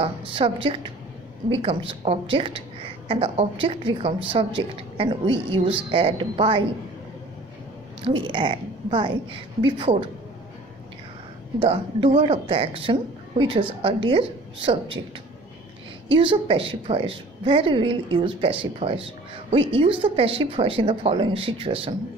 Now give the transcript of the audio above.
The subject becomes object and the object becomes subject, and we use add by. We add by before the doer of the action, which was earlier subject. Use of passive voice. Where we will use passive voice? We use the passive voice in the following situation.